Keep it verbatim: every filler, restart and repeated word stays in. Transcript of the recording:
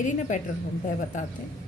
ना petrol pump है बताते।